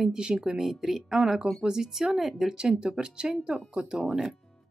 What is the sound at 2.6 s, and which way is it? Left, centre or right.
Speech, right.